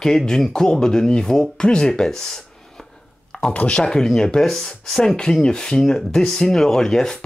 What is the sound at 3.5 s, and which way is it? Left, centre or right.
Speech, left.